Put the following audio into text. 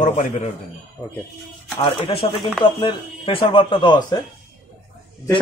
গরম পানি বেরোনোর জন্য। ওকে। আর এটার সাথে কিন্তু আপনার প্রেসার বাল্বটা দেওয়া আছে।